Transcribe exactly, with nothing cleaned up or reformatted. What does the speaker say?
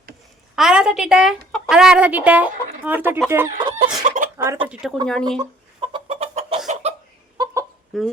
ആരാ തട്ടിട്ടെ? അതാരാ തട്ടിട്ടെ? ആരെ തട്ടിട്ടെ? ആരെ തട്ടിട്ടെ കുഞ്ഞാണിയെ?